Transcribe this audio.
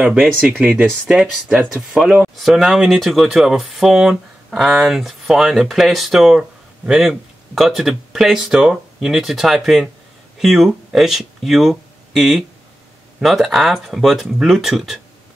Are basically the steps that to follow. So now we need to go to our phone and find a Play Store. When you got to the Play Store, you need to type in Hue, H-U-E, not app but Bluetooth.